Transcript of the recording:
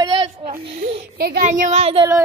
Qué caño más doloroso.